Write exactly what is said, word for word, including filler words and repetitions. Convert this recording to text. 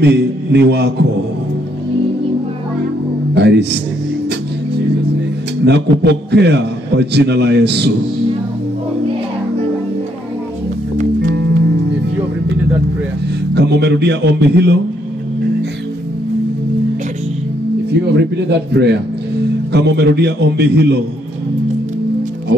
Ni wako. I receive in Jesus' name. Na kupokea kwa jina la Yesu. If you have repeated that prayer, Kama umerudia ombi hilo, if you have repeated that prayer, kama umerudia ombi hilo.